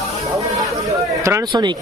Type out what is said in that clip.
300.